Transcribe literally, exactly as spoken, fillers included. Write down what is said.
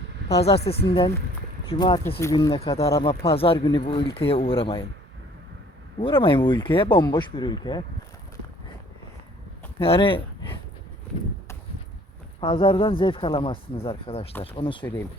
Pazartesinden cumartesi gününe kadar ama pazar günü bu ülkeye uğramayın. Uğramayın bu ülkeye, bomboş bir ülke. Yani pazardan zevk alamazsınız arkadaşlar. Onu söyleyeyim.